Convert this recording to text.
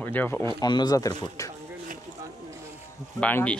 ওইটা অন্য জাতের ফুট, বাঙ্গি।